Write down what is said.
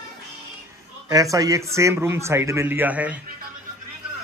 ऐसा ही एक same room side में लिया है।